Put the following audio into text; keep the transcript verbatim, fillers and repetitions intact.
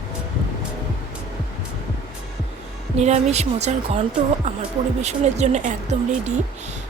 নিরামিষ মোচার ঘন্ট আমার পরিবেশনের জন্য একদম রেডি।